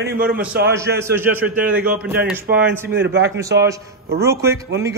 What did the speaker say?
Animoto massage jets, those jets right there, they go up and down your spine, simulate a back massage. But real quick, let me go.